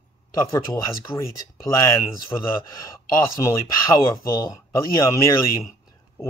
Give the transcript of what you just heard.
Doc Virtual has great plans for the awesomely powerful, while Eon merely.